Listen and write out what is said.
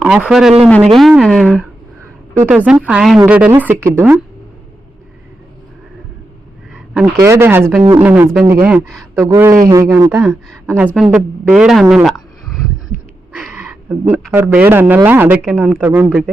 ಆಫರಲ್ಲಿ ನನಗೆ 2500ಲ್ಲಿ ಸಿಕ್ಕಿದ್ದು. ನಾನು ಕೇಳಿದೆ ನನ್ನ ಹಸ್ಬೆಂಡಿಗೆ, ತಗೊಳ್ಳಿ ಹೇಗಂತ. ನನ್ನ ಹಸ್ಬೆಂಡ್ ಬೇಡ ಅನ್ನಲ್ಲ, ಅವ್ರು ಬೇಡ ಅನ್ನಲ್ಲ, ಅದಕ್ಕೆ ನಾನು ತಗೊಂಡ್ಬಿಟ್ಟೆ.